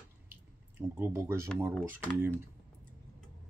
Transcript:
В глубокой заморозке. И